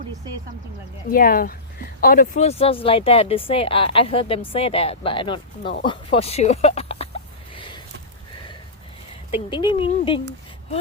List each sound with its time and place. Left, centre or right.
1.1 s speech: left
7.5 s a sound: centre
9.3 s speech: centre